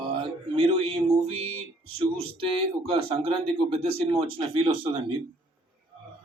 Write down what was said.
మీరు ఈ మూవీ చూస్తే ఒక సంక్రాంతికి ఒక పెద్ద సినిమా వచ్చిన ఫీల్ వస్తుందండి.